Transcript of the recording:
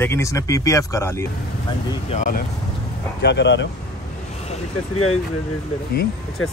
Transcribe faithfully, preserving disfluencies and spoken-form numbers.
लेकिन इसने P P F करा लिया। हाँ जी, क्या हाल है? क्या करा रहे हो?